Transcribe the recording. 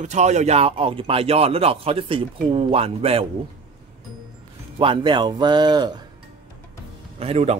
ช่อยาวๆออกอยู่ปลายยอดแล้วดอกเขาจะสีชมพูหวานแหวว หวานแหววเวอร์ ให้ดูดอก